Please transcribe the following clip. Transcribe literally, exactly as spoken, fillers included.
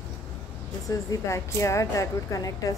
This is the backyard that would connect us.